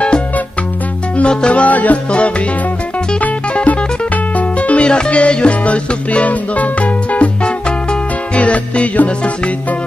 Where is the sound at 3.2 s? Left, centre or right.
Left.